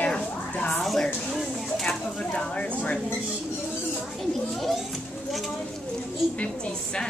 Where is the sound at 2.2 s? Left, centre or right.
Left.